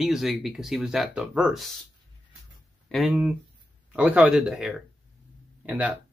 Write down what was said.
Music because he was that diverse. And I like how I did the hair and that.